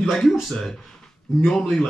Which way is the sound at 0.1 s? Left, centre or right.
Centre.